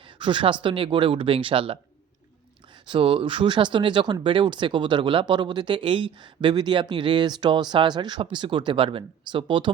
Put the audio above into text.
সুস্বাস্থ্য নিয়ে গড়ে উঠবে ইনশাআল্লাহ। সো সুস্বাস্থ্য নিয়ে যখন বেড়ে উঠছে কবুতরগুলা, পরবর্তীতে এই বেবি দিয়ে আপনি রেস, টস, ছাড়াছাড়ি সব কিছু করতে পারবেন। সো প্রথম